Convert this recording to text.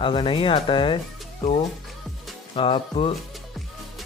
अगर नहीं आता है तो आप।